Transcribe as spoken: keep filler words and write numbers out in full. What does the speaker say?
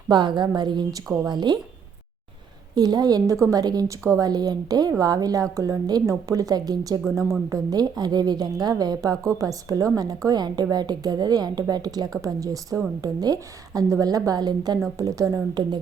బాగా మరిగించుకోవాలి. ఇలా ఎందుకు మరిగించుకోవాలి అంటే వావిలాకులుండి నొప్పులు తగ్గించే గుణం ఉంటుంది. అదేవిధంగా వేపాకు పసుపులో మనకు యాంటీబయాటిక్ కదా, అది యాంటీబయాటిక్ లాగా పనిచేస్తూ ఉంటుంది. అందువల్ల బాలింత నొప్పులతోనే ఉంటుంది.